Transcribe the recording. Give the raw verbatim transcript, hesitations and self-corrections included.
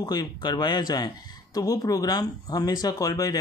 करवाया जाए तो वो प्रोग्राम हमेशा कॉल बाय।